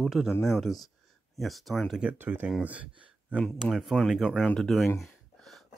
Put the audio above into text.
Sorted, and now it is, yes, time to get to things. I finally got round to doing